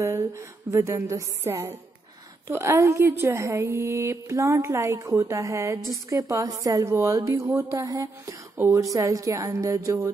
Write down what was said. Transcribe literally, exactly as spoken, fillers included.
Within the cell. तो algae जो है ये प्लांट लाइक होता है जिसके पास सेल वॉल भी होता है और सेल के अंदर जो।